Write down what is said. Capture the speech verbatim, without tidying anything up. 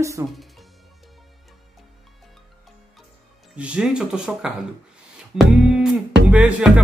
Isso. Gente, eu tô chocado. Hum, um beijo e até